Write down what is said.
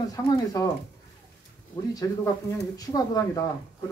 상황에서 우리 제주도 같은 경우는 추가 부담이다.